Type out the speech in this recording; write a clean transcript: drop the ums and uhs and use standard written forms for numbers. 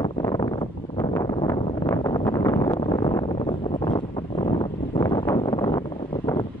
(no speech)